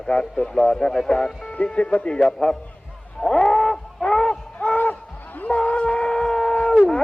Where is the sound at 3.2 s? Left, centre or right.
Centre.